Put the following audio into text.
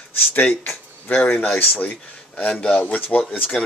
Steak very nicely, and with what is going to